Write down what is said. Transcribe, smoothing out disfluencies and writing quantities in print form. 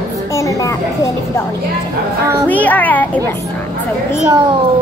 And a napkin if you don't want to use it. We are at a restaurant, so we.